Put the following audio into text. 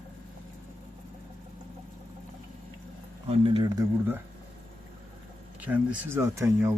Anneleri de burada. Kendisi zaten yavru.